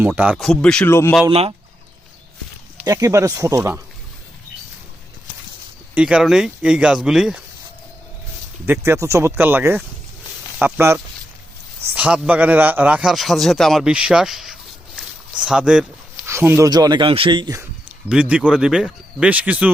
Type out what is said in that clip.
মোটা, আর খুব বেশি লম্বাও না, একেবারে ছোট না। এই কারণেই এই গাছগুলি দেখতে এত চমৎকার লাগে। আপনার ছাদ বাগানে রাখার সাথে সাথে আমার বিশ্বাস ছাদের সৌন্দর্য অনেকাংশেই বৃদ্ধি করে দিবে। বেশ কিছু।